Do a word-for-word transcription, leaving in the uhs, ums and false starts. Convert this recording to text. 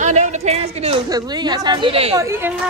I know what the parents can do because we ain't got time to do that.